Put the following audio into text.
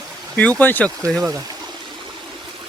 पिऊ पण शकतो. हे बघा.